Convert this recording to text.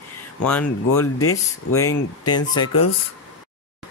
One gold disc weighing 10 shekels.